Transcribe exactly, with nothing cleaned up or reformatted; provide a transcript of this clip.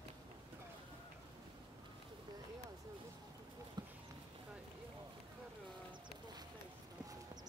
Tako da, ja, zdaj v bistvu Ka, ja, kar, kar dosti dejstev.